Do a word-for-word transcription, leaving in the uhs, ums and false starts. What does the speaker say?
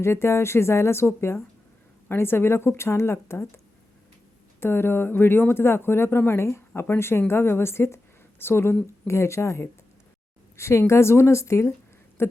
म्हणजे त्या शिजायला सोप्या आणि चवीला खूप छान लागतात. तर व्हिडिओमध्ये दाखवल्याप्रमाणे आपण शेंगा व्यवस्थित सोलून घ्यायच्या आहेत. शेंगा जून असतील तर.